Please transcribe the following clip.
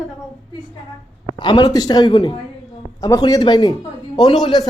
আমারও 30 টাকা হইব নি? আমার করিয়া দিবাই নি? অন্য কইলে।